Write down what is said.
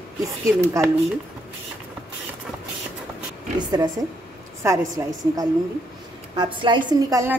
इसके निकाल लूँगी। इस तरह से सारे स्लाइस निकाल लूँगी। आप स्लाइस निकालना।